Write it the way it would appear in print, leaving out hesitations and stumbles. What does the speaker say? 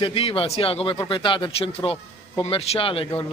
Iniziativa sia come proprietà del centro commerciale con